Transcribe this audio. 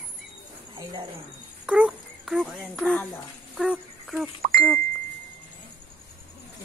Ay, Loren. Kruk, kruk, kruk, Orientalo. Kruk, kruk, kruk.